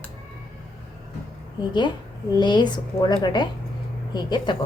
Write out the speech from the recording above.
ಹೀಗೆ ಲೇಸ್ ಒಳಗಡೆ ಹೀಗೆ ತಗೋ.